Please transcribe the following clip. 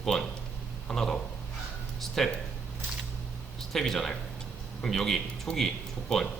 조건 하나 더, 스텝, 스텝이잖아요. 그럼 여기 초기 조건.